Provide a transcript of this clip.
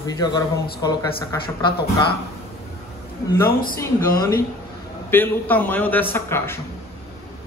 Vídeo agora vamos colocar essa caixa para tocar. Não se engane pelo tamanho dessa caixa.